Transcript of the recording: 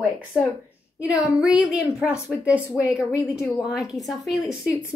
So, you know, I'm really impressed with this wig. I really do like it. I feel it suits